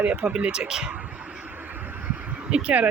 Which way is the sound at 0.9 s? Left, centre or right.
Right.